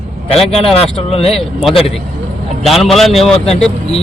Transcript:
తెలంగాణ రాష్ట్రంలోనే మొదటిది. దాని వలన ఏమవుతుందంటే